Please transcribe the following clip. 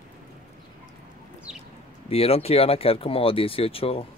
Dijeron que iban a caer como 18.